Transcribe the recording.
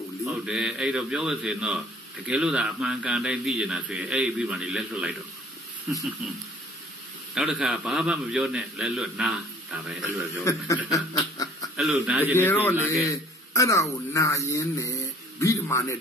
ဟုတ်တယ်။ အဲ့တော့ပြောရစင်တော့ တကယ်လို့သာအမှန်ကန်တိုင်းသိနေတာဆိုရင် အဲ့ဒီအဘိဓမ္မာတွေလက်လွတ်လိုက်တော့ နောက်တစ်ခါဘာမှမပြောနဲ့ လက်လွတ်နာ ဒါပဲ အဲ့လိုပြော အဲ့လိုနာကျင် တကယ်တော့လေ အဲ့ဒါကိုနာရင်နဲ့ ဘိဓမ္မာနဲ့။